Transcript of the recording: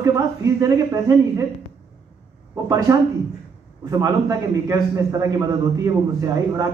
उसके पास फीस देने के पैसे नहीं थे, वो परेशान थी। उसे मालूम था कि मीकेस में इस तरह की मदद होती है। वो मुझसे आई और।